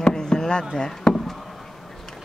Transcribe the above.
Here is a ladder.